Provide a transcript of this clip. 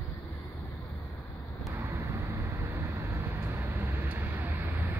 (no speech)